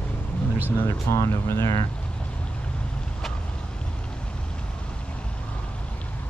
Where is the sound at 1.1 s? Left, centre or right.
Left.